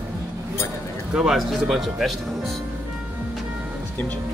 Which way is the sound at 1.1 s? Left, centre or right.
Centre.